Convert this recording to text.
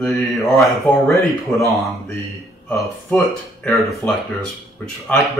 I have already put on the foot air deflectors, which I